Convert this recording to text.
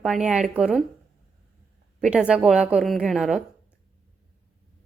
पाणी ॲड करून पिठाचा गोळा करून घेणार आहोत.